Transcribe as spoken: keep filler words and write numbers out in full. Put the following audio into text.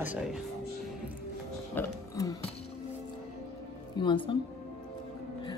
I'll show you. You want some?